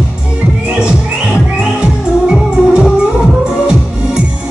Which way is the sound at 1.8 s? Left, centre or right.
Centre.